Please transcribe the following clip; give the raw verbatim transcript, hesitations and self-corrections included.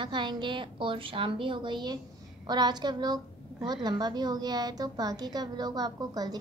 खाएंगे और शाम भी हो गई है और आज का व्लॉग बहुत लंबा भी हो गया है, तो बाकी का व्लॉग आपको कल।